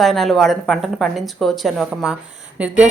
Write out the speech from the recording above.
రసాయనాలు వాడని పంటను పండించుకోవచ్చు అని ఒక నిర్దేశ.